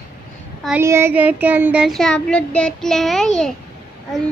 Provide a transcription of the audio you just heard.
और ये देखते अंदर से आप लोग देख ले हैं ये।